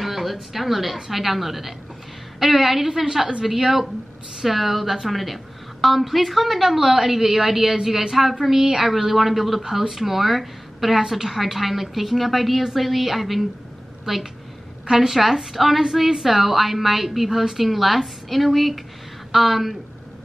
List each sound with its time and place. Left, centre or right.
0.0 s a woman's voice: centre